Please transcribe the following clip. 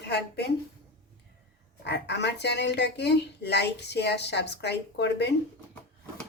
থাকবেন। আর আমার চ্যানেলটাকে like, share, subscribe করবেন।